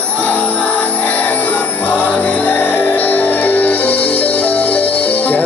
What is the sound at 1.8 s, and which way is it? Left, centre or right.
Music, left.